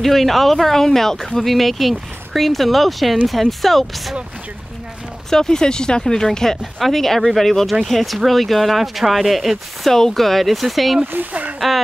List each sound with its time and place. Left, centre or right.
0.0 s speech: centre
1.4 s speech: centre
5.3 s speech: centre
9.8 s speech: centre
11.1 s speech: right